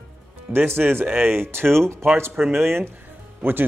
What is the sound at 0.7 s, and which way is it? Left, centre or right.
Speech, right.